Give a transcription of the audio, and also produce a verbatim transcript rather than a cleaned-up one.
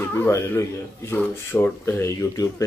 भी वायरल हुई है जो शॉर्ट यूट्यूब पे।